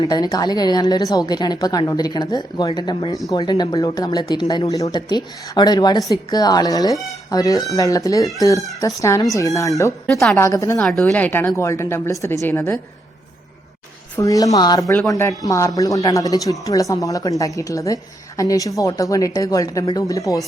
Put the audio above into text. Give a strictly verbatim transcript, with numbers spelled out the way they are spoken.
അതിന് കാല് കഴുകാനുള്ള ഒരു സൗകര്യമാണ് ഇപ്പോൾ കണ്ടുകൊണ്ടിരിക്കുന്നത്. Golden temple golden ടെമ്പിളിലോട്ട് നമ്മൾ എത്തിയിട്ടുണ്ട്. അതിന്റെ ഉള്ളിലോട്ട് എത്തി. അവിടെ ഒരുപാട് സിക്ക് ആളുകൾ അവർ വെള്ളത്തിൽ തീർത്ഥ സ്നാനം ചെയ്യുന്ന കണ്ടു. ഒരു തടാകത്തിന് നടുവിലായിട്ടാണ് ഗോൾഡൻ ടെമ്പിൾ സ്ഥിതി ചെയ്യുന്നത്. ഫുള്ള് മാർബിൾ കൊണ്ട് മാർബിൾ കൊണ്ടാണ് അതിന്റെ ചുറ്റുമുള്ള സംഭവങ്ങളൊക്കെ ഉണ്ടാക്കിയിട്ടുള്ളത്. അന്വേഷിച്ച് ഫോട്ടോ കണ്ടിട്ട് ഗോൾഡൻ ടെമ്പിളിന്റെ മുമ്പിൽ പോസ്റ്റ്.